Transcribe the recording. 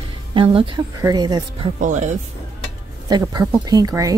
And look how pretty this purple is. It's like a purple pink, right?